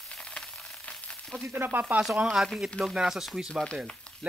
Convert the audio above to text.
Tapos dito na papasok ang ating itlog na nasa squeeze bottle.